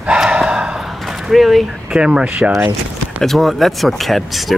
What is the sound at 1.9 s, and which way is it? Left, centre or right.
Speech, right.